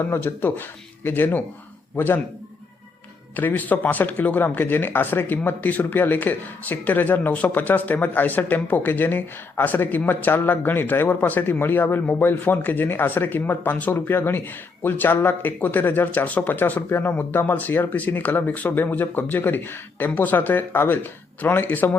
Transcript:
જથ્થો કે જેનું વજન 2365 કિલોગ્રામ કે જેની આશરે કિંમત 30 રૂપિયા લેખે 70,950 તેમજ આઈસર ટેમ્પો કે જેની આશરે કિંમત 4 લાખ ગણી, ડ્રાઈવર પાસેથી મળી આવેલ મોબાઈલ ફોન કે જેની આશરે કિંમત 500 રૂપિયા ગણી કુલ 4,71,450 રૂપિયાનો મુદ્દામાલ સીઆરપીસીની કલમ 102 મુજબ કબજે કરી ટેમ્પો સાથે આવેલ ત્રણેય ઇસમો.